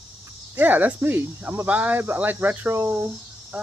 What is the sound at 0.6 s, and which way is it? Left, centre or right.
Speech, right.